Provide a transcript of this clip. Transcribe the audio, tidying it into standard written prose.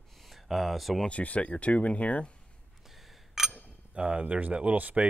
So once you set your tube in here, there's that little space.